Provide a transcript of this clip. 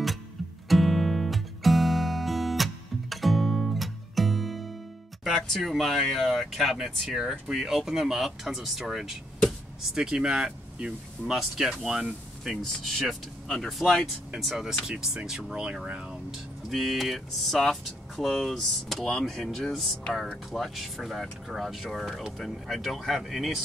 Back to my cabinets here. We open them up, tons of storage. Sticky mat, you must get one. Things shift under flight, and so this keeps things from rolling around. The soft close Blum hinges are clutch for that garage door open. I don't have any